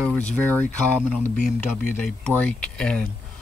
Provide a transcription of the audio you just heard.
Is very common on the BMW. They break and